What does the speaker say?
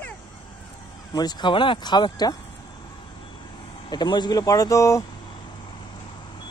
মরিচ খাবো না? খাও একটা, এটা মরিচগুলো পারো তো।